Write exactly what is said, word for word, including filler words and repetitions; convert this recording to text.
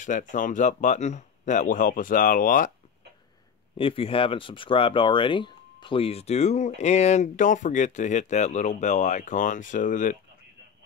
That thumbs up button, that will help us out a lot. If you haven't subscribed already, please do, and don't forget to hit that little bell icon so that